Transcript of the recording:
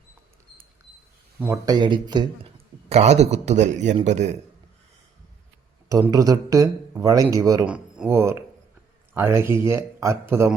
மொட்டையடித்து காது குத்துதல் என்பது தொன்று தொட்டு வழங்கி வரும் ஓர் அழகிய அற்புதம்.